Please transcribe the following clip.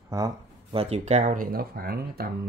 Đó. Và chiều cao thì nó khoảng tầm.